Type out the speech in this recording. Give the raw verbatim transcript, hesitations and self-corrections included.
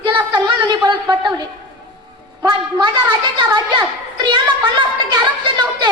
तिला सन्मानाने परत पाठवले. मा- माझ्या राजाच्या राज्यात स्त्रियांना पन्नास टक्के आरक्षण नव्हते.